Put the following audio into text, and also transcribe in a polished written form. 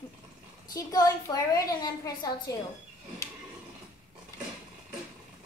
Keep going forward and then press L2.